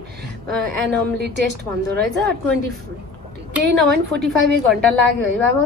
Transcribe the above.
Anomaly test भन्दो रहेछ। 20 केही नभए पनि 45 एक घन्टा लाग्यो है बाबा।